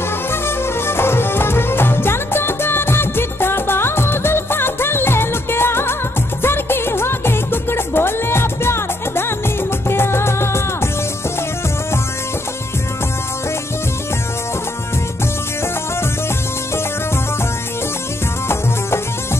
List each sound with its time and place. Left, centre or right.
0.3 s music: left